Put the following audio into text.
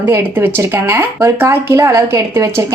வந்து எடுத்து வச்சிருக்கேங்க. ஒரு 1/4 கிலோ அளவுக்கு எடுத்து வச்சிருக்கேன்.